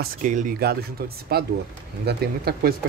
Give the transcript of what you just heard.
Que é ligado junto ao dissipador. Ainda tem muita coisa para